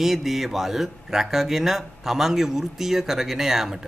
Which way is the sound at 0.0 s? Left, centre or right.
Centre.